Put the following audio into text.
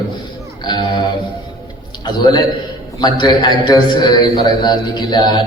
അതുപോലെ മറ്റ് ആക്ടേഴ്സ്, ഈ പറയുന്ന നിഖില,